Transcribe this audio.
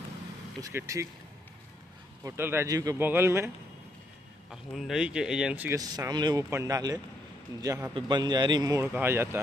उसके ठीक होटल राजीव के बगल में हुंडई के एजेंसी के सामने वो पंडाल है जहाँ पे बंजारी मोड़ कहा जाता है।